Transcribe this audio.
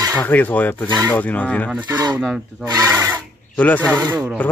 Paxtaga sog'yapmiz endi ozgina ozgina. Mana to'rovidan bitta sog'ib beramiz. To'lasini bir.